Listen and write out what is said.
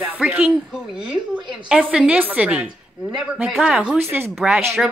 Freaking ethnicity. My God, who's this Brad Sherman?